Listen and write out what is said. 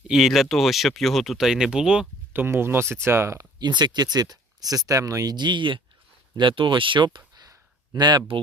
І для того, щоб його тут і не було, тому вноситься інсектицид системної дії, для того, щоб не було.